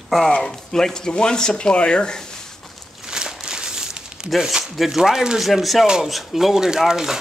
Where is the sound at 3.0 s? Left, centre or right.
Centre.